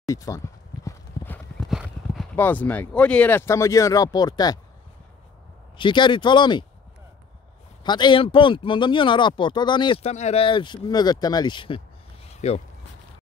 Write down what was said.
Itt van. Bazd meg. Hogy éreztem, hogy jön raport, te? Sikerült valami? Hát én pont mondom, jön a raport, oda néztem, erre ez mögöttem el is. Jó.